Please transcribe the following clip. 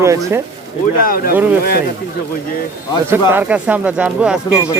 রয়েছে গরু ব্যবসায়ী। দর্শক, তার কাছে আমরা জানবো আজকে।